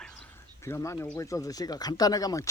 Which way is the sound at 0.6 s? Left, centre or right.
Centre.